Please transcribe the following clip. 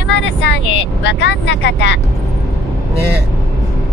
〇さんへ、わかんなかった。ね。